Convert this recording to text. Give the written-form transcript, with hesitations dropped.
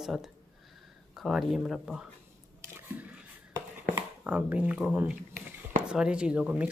साथ खा रही है मुरब्बा। अब इनको हम सारी चीज़ों को मिक्स।